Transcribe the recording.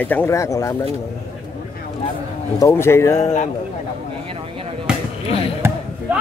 Trắng rác làm đến Tú si đó.